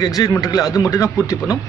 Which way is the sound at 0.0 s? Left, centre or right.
Left.